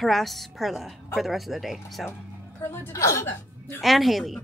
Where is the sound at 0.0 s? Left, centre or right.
Centre.